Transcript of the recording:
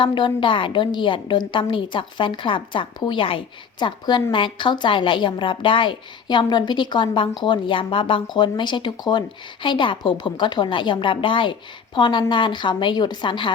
อมโดนด่า โดนเหยียด โดนตำหนิจากแฟนคลับ จากผู้ใหญ่ จากเพื่อนแม็กเข้าใจและยอมรับได้ ยอมโดนพิธีกรบางคน ย้ำว่าบางคนไม่ใช่ทุกคน ให้ด่าผมผมก็ทนและยอมรับได้ พอนานๆเขาไม่หยุดสรรหา